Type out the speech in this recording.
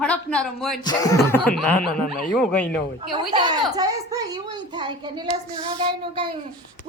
હડપનારો મોજ છે. ના ના ના ના, એવું કઈ ન હોય. કે હું તો જયેશભાઈ, એવું થાય કે નિલેશની હગાઈનું કઈ.